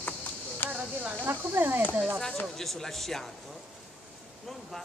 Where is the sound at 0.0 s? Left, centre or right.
Left.